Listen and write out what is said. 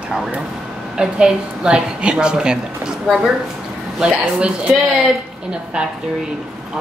Taro. It tastes like rubber. Rubber? That's Like it was dead. In a factory.